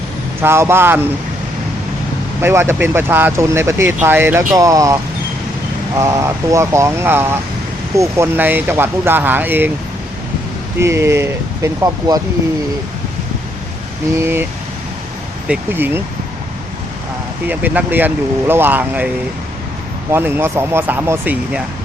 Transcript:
ชาวบ้าน ไม่ว่าจะเป็นประชาชนในประเทศไทยแล้วก็ ตัวของ ผู้คนในจังหวัดมุกดาหารเอง ที่เป็นครอบครัวที่ มี เด็กผู้หญิง ที่ยังเป็นนักเรียนอยู่ระหว่างไอ้ม.1 ม.2 ม.3 ม.4 เนี่ย